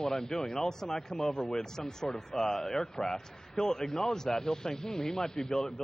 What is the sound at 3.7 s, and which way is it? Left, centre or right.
Speech, centre.